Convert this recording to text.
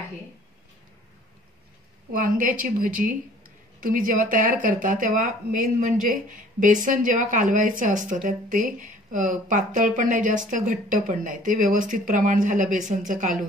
आहे. वांग्याची भजी तुम्ही जेव्हा तयार करता तेव्हा मेन म्हणजे बेसन जेव्हा कालवायचं असतं त्यात ते पातळ पण नाही, जास्त घट्ट पण नाही, ते व्यवस्थित प्रमाण झालं बेसनचं कालवून.